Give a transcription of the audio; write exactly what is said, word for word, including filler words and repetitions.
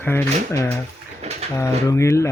Rongil.